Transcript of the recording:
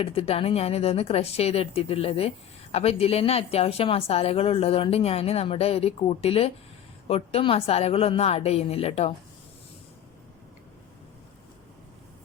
എടുത്തിട്ടാണ് ഞാനിതൊന്ന് ക്രഷ് ചെയ്തെടുത്തിട്ടുള്ളത്. അപ്പോൾ ഇതിൽ തന്നെ അത്യാവശ്യം മസാലകൾ ഉള്ളതുകൊണ്ട് ഞാൻ നമ്മുടെ ഒരു കൂട്ടിൽ ഒട്ടും മസാലകളൊന്നും ആഡ് ചെയ്യുന്നില്ല കേട്ടോ.